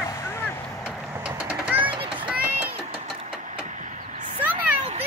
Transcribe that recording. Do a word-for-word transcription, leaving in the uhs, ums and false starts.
I'm gonna turn the train. Somehow.